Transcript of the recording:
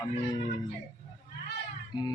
আমি।